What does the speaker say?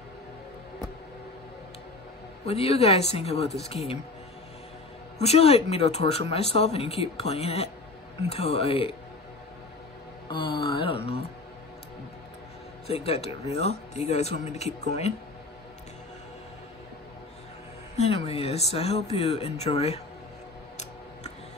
What do you guys think about this game? Would you like me to torture myself and keep playing it until I don't know, think that they're real? Do you guys want me to keep going? Anyways, I hope you enjoy.